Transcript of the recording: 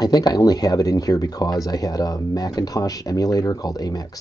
I think I only have it in here because I had a Macintosh emulator called AMAX